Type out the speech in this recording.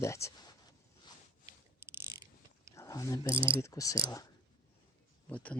Головне би не відкусила. Бо то.